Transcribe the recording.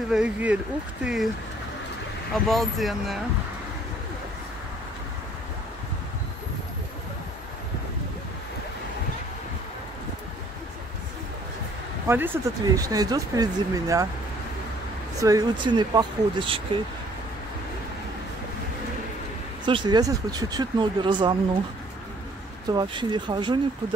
Ель, ух ты, обалденная. А лис этот вечно идет впереди меня своей утиной походочкой. Слушайте, я здесь хоть чуть-чуть ноги разомну. То вообще не хожу никуда.